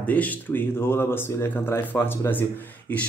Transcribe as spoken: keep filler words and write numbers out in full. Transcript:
Destruído. Rola Bassulha Cantrai Forte Brasil. E